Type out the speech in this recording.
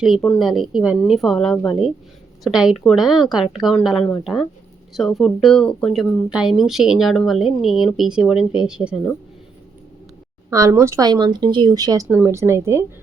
Sleep ఉండాలి, ఇవన్నీ follow అవ్వాలి. సో డైట్ కూడా కరెక్ట్గా ఉండాలన్నమాట. సో ఫుడ్ కొంచెం టైమింగ్ చేంజ్ అవడం వల్లే నేను పీసీఓడిని ఫేస్ చేశాను. ఆల్మోస్ట్ 5 మంత్స్ నుంచి యూస్ చేస్తున్నాను మెడిసిన్ అయితే.